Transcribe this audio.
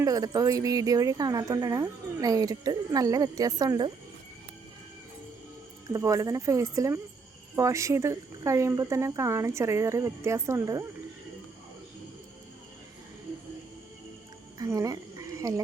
അതിപ്പോൾ ഈ വീഡിയോ വഴി കാണാത്തതുകൊണ്ടാണ്, നേരിട്ട് നല്ല വ്യത്യാസമുണ്ട്. അതുപോലെ തന്നെ ഫേസിലും വാഷ് ചെയ്ത് കഴിയുമ്പോൾ തന്നെ കാണാൻ ചെറിയ ചെറിയ വ്യത്യാസമുണ്ട്. അങ്ങനെ എല്ലാം.